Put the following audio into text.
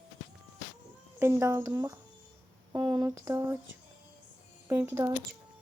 Ben de aldım bak. Aa, onunki daha açık. Benimki daha açık.